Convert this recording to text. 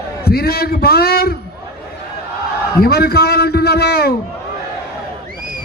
ఫిర్ ఏక్ bar ఎవరు కావాలంటున్నారు?